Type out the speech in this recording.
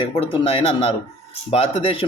తెగపడుతున్నాయని అన్నారు. భారతదేశం.